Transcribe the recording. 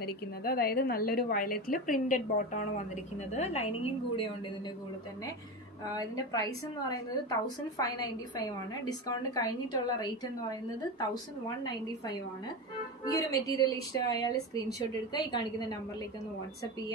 വന്നിരിക്കുന്നത്. അതായത് നല്ലൊരു വയലറ്റിൽ പ്രിന്റഡ് ബോട്ടമാണ് വന്നിരിക്കുന്നത്. ലൈനിങ്ങും കൂടെയുണ്ട് ഇതിന്റെ കൂടെ തന്നെ. ഇതിന്റെ പ്രൈസ് എന്ന് പറയുന്നത് 1595 ആണ്. ഡിസ്കൗണ്ട് കഴിഞ്ഞിട്ടുള്ള റേറ്റ് എന്ന് പറയുന്നത് 1195 ആണ്. ഈ ഒരു മെറ്റീരിയൽ ഇഷ്ടമായാൽ സ്ക്രീൻഷോട്ട് എടുക്കുക, ഈ കാണിക്കുന്ന നമ്പറിലേക്ക് ഒന്ന് വാട്സപ്പ് ചെയ്യുക.